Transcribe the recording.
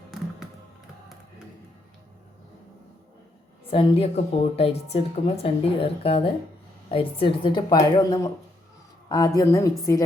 ചണ്ടിയൊക്കെ പോയിട്ട് അരിച്ചെടുക്കുമ്പോൾ ചണ്ടി ചേർക്കാതെ അരിച്ചെടുത്തിട്ട് പഴം ഒന്ന് ആദ്യം ഒന്ന് മിക്സിയിൽ.